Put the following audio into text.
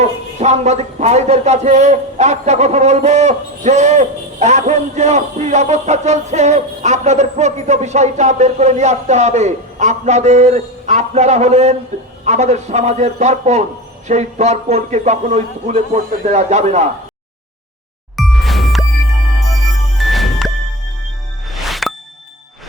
সাংবাদিক ভাইদের কাছে একটা কথা বলবো যে এখন যে অস্থির অবস্থা চলছে, আপনাদের প্রকৃত বিষয়টা বের করে নিয়ে আসতে হবে। আপনারা হলেন আমাদের সমাজের দর্পণ, সেই দর্পণকে কখনোই ভুলে পড়তে দেওয়া যাবে না।